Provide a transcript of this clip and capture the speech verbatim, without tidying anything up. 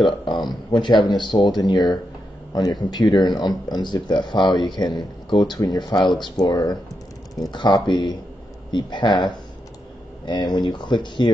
Um, once you have it installed in your on your computer and un unzip that file, you can go to in your file explorer and copy the path, and when you click here.